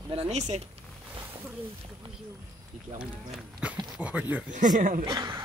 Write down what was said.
Berenice. Por el pollo. ¿Y que a dónde fueron? Pollo.